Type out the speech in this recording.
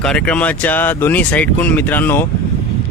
कार्यक्रमाच्या दोन्ही साईडकडून मित्रांनो.